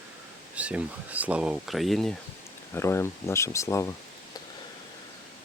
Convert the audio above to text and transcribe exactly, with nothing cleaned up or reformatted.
Всім слава Україні, героям нашим слава.